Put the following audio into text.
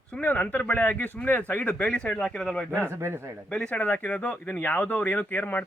ಸುಮ್ಮನೆ ಒಂದು ಅಂತರ್ ಬೆಳೆ ಆಗಿ ಸುಮ್ಮನೆ ಸೈಡ್ ಬೇಲಿ ಸೈಡ್ ಹಾಕಿರೋದಲ್ವಾ ಇದನ್ನ? ಬೇಲಿ ಸೈಡ್. ಬೇಲಿ ಸೈಡ್ ಹಾಕಿರೋದು. ಇದನ್ನ ಯಾವ್ದೋ ಅವ್ರು ಏನು ಕೇರ್ ಮಾಡ್ತಾ.